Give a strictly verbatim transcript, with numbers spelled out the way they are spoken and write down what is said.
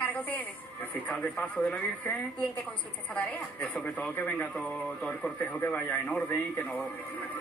Cargo tiene? El fiscal de paso de la Virgen. ¿Y en qué consiste esta tarea? Es sobre todo que venga todo, todo el cortejo, que vaya en orden, que no...